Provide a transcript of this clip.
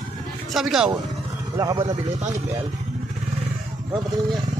Sabi ka, wala ka ba nabili? Pangit ba yan? Oh, patingin niya.